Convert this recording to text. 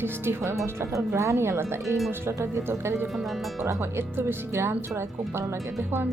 Tasty হয়, মশলাটার ঘ্রাণই আলাদা। এই মশলাটা দিয়ে তরকারি যখন রান্না করা হয় এত বেশি ঘ্রাণ ছড়ায়, খুব ভালো লাগে। দেখো আমি।